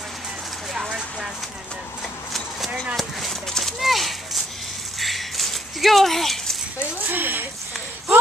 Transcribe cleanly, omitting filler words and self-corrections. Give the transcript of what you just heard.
The northwest end of, they're not even in Bakersfield proper. Go ahead. They live in a nice place.